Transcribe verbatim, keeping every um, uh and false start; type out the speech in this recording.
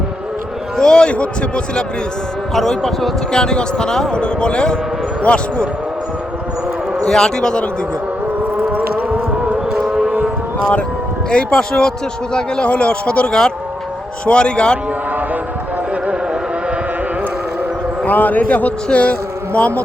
ওই হচ্ছে বসিলা ব্রিজ, আর ওই পাশে হচ্ছে কেরানীগঞ্জ থানা, ওটাকে বলে ওয়াশপুর, এই আটি বাজারের দিকে। আর এই পাশে হচ্ছে সোজা গেলে হলো সদরঘাট, সোয়ারিঘাট। আর এটা হচ্ছে মোহাম্মদ।